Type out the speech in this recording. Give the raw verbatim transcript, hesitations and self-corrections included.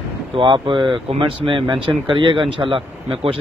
तो आप कमेंट्स में मेंशन करिएगा, इंशाल्लाह मैं कोशिश।